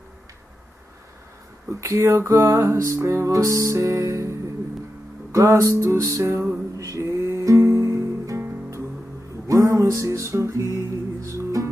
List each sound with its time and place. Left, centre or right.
1.7 s music: right